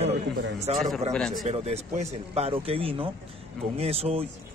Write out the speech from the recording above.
Estaba recuperándose, pero después el paro que vino, con eso.